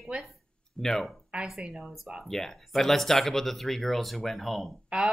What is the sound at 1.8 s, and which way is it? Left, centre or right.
Speech, centre.